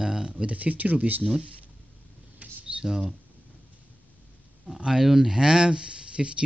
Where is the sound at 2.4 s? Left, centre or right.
Right.